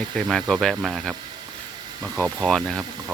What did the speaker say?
ไม่เคยมาก็แวะมาครับ มาขอพรนะครับขอ